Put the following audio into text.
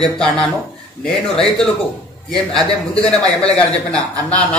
చెప్తా అన్నాను. నేను రైతులకు అదే ముందుగానే మా ఎమ్మెల్యే గారు చెప్పిన అన్నా.